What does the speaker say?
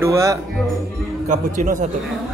Dua, cappuccino satu.